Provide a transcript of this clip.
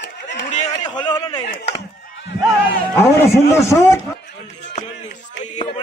আবারও সুন্দর শট।